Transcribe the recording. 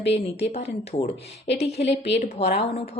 নিতে পারেন থোড়। এটি খেলে পেট ভরা অনুভব।